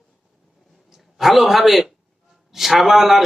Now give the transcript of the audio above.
ভালোভাবে সাবান আর